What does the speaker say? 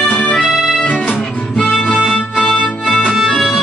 (no speech)